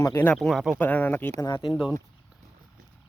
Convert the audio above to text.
Makina pungapaw pala na nakita natin doon.